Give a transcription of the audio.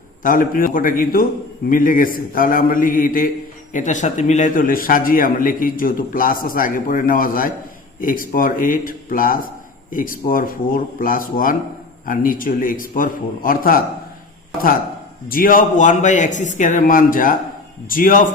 তাহলে প্রিয় অঙ্কটা কিন্তু মিলে গেছে। তাহলে আমরা লিখি, এটার সাথে মিলাই হলে সাজিয়ে আমরা লিখি, যেহেতু প্লাস আছে, আগে পরে নেওয়া যায়, x power eight plus x power four plus one, আর নিচে হলে x power four. অর্থাৎ g of one by x স্কোয়ারের মান যা, জি অফ।